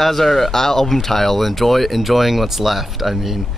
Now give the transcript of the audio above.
As our album title, enjoying what's left. I mean,